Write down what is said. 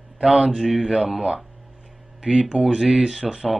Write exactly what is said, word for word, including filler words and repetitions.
Tendue vers moi, puis posée sur son.